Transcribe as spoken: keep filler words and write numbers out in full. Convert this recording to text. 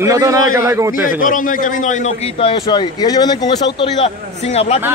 No tengo nada que hablar con usted, Ni el señor. Coronel que vino ahí no quita eso ahí. Y ellos vienen con esa autoridad sin hablar con